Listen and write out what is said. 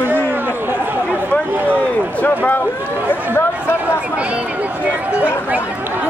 You funny. Sure, bro. Bro, it's last night.